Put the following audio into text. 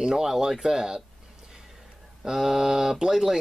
You know I like that. Bladelink